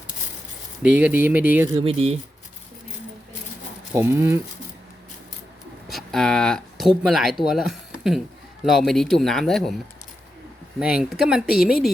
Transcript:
ดีก็ดีไม่ดีก็คือไม่ดี ผม ทุบมาหลายตัวแล้ว ลองไม่ดีจุ่มน้ำเลยผม แม่งก็มันตีไม่ดี